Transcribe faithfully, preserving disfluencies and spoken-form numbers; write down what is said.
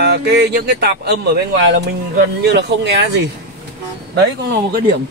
Cái những cái tạp âm ở bên ngoài là mình gần như là không nghe gì. Đấy cũng là một cái điểm.